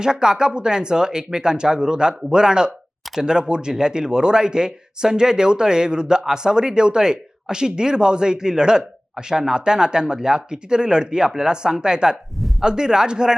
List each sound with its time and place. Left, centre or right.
0.0 s speech: centre
12.4 s a sound: centre
12.6 s speech: centre